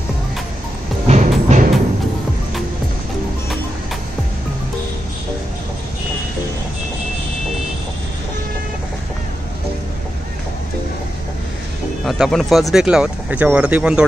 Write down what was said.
आता आपण फर्स्ट डेकला आहोत, ह्याच्यावरती पण थोडे.